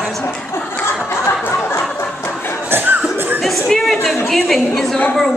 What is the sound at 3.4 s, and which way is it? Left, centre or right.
Chatter, centre.